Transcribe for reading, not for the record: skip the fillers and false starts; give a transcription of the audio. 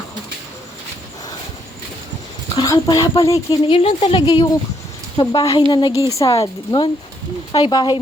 Karakal pala pala. Yun lang talaga yung bahay na nag-iisa nun. Ay, bahay.